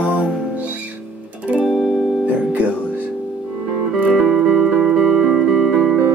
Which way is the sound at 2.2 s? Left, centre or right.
Right.